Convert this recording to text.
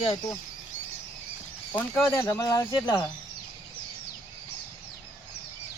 તું ફોન કરો દે, રમણલાલ છે એટલે.